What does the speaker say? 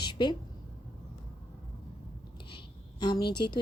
আসবে। আমি যেহেতু